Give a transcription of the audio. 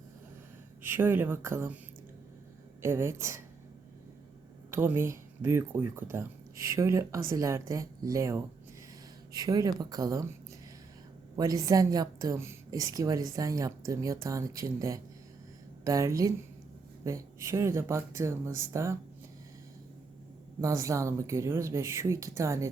Şöyle bakalım. Evet. Tommy büyük uykuda. Şöyle az ileride Leo. Şöyle bakalım. Valizden yaptığım, eski valizden yaptığım yatağın içinde Berlin ve şöyle de baktığımızda Nazlı Hanım'ı görüyoruz ve şu iki tane.